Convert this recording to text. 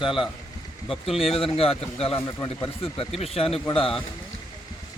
భక్తుల్ని ఏ విధంగా ఆచరించాలా అన్నటువంటి పరిస్థితి ప్రతి విషయాన్ని కూడా.